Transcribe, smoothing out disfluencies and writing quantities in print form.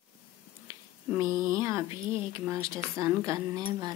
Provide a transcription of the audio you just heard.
मैं अभी एक मेडिटेशन करने वाला।